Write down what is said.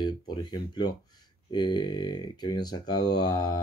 Por ejemplo, que habían sacado a